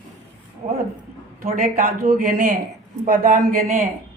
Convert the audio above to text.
व थोडे काजू घेणे, बदाम घेणे.